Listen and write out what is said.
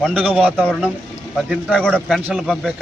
పండుగ వాతావరణం, ప్రతింటా కూడా పెన్షన్లు పంపే.